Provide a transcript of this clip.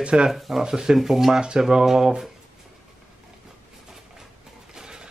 And that's a simple matter of